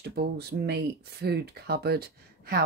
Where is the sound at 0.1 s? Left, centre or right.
Right.